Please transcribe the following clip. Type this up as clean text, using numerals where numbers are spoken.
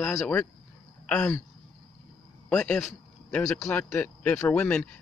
How's it work? What if there was a clock that for women,